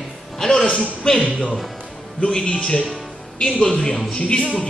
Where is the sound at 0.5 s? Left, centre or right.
Left.